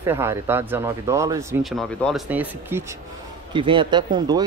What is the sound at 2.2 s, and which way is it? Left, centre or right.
Speech, centre.